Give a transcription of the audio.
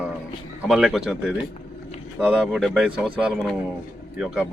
అమల్లోకి వచ్చిన తేదీ. దాదాపు 75 సంవత్సరాలు మనం ఈ యొక్క.